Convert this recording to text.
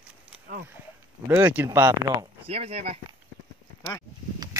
เด้อ กินปลาพี่น้อง เสียไปใช่ไหม ฮะ